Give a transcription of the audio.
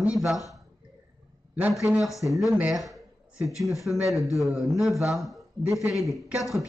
Mivar. L'entraîneur, c'est Le Maire. C'est une femelle de 9 ans, déférée des 4